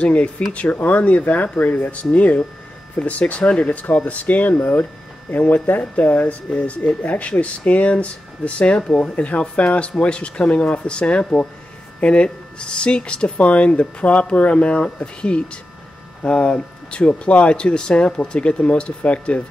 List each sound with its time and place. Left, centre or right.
0.0 s speech: left
3.7 s speech: left
5.3 s speech: left